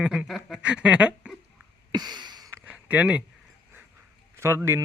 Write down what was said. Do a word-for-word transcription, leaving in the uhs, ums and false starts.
કે નહીં? શરદી.